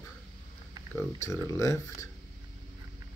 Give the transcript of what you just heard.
Go to the left.